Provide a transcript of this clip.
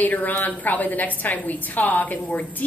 Later on, probably the next time we talk in more